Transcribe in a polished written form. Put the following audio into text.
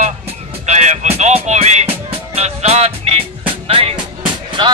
Da je v Dobovi ta zadnji,